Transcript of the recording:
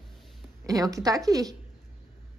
É o que tá aqui.